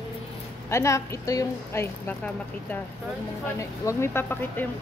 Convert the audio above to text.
Anak, ito yung, ay, baka makita. Wag mo ipapakita yung